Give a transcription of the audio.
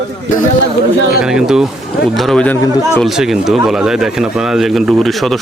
এখানে কিন্তু উদ্ধার অভিযান কিন্তু চলছে কিন্তু বলা যায়। দেখেন আপনারা যে একজন ডুবুরির সদস্য।